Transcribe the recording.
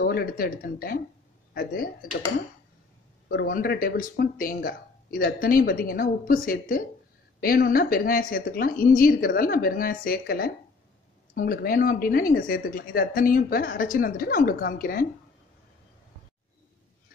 தோல் எடுத்துட்டேன். அதுக்கப்புறம் ஒரு 1.5 டேபிள் ஸ்பூன் தேங்காய். இது அத்தனையும் பார்த்திங்கன்னா உப்பு சேர்த்து, வேணும்னா பெருங்காயம் சேர்த்துக்கலாம். இஞ்சி இருக்கிறதால நான் பெருங்காயம் சேர்க்கலை. உங்களுக்கு வேணும் அப்படின்னா நீங்கள் சேர்த்துக்கலாம். இது அத்தனையும் இப்போ அரைச்சின்னு வந்துட்டு நான் உங்களுக்கு காமிக்கிறேன்.